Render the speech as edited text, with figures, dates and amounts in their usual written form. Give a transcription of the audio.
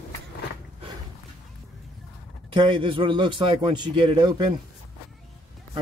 Okay, this is what it looks like once you get it open.